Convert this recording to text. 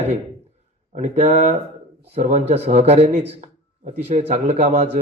आहे आणि त्या सर्वांच्या सहकार्यानेच अतिशय चांगलं काम आज.